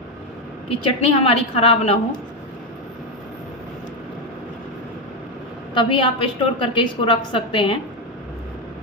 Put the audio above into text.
कि चटनी हमारी ख़राब ना हो, तभी आप स्टोर करके इसको रख सकते हैं।